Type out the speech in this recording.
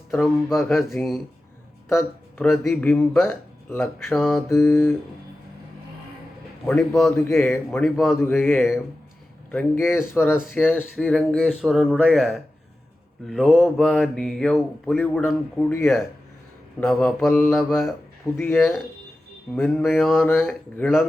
வஸ்திரம் வகசி தத் பிரதிபிம்ப லக்ஷாத். மணிபாதுகே மணிபாதுகையே, ரங்கேஸ்வரஸ்ய ஸ்ரீரங்கேஸ்வரனுடைய லோபனியௌ பொலிவுடன் கூடிய நவபல்லவ புதிய மென்மையான.